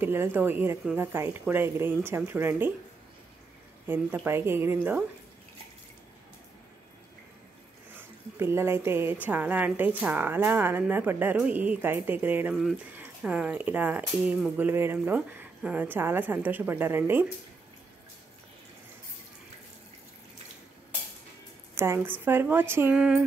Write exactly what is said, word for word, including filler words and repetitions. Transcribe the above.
పిల్లలతో ఈ రకంగా కైట్ కూడా ఎగిరేయించాం. చూడండి ఎంత పైకి ఎగిరిందో. పిల్లలైతే చాలా అంటే చాలా ఆనందపడ్డారు ఈ కైట్ ఎగిరేయడం, ఇలా ఈ ముగ్గులు వేయడంలో చాలా సంతోషపడ్డారండి. Thanks for watching.